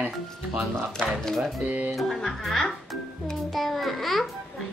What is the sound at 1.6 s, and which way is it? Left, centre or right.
Speech, right.